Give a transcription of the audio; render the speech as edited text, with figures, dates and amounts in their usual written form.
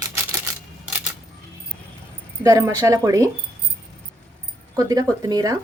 గరం మసాలా పొడి, కొద్దిగా కొత్తిమీర.